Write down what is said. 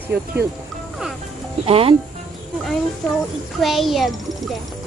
You're cute. And? I'm so excited.